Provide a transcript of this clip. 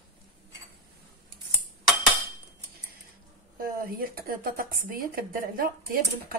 هي البطاطا قصبيه كدير على طياب المقله.